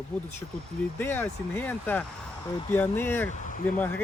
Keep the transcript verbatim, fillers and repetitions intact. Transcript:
Будуть ще тут Лідеа, Сингента, е, Піонер, Лімагрейн.